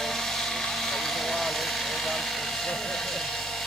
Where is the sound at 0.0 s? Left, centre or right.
Centre.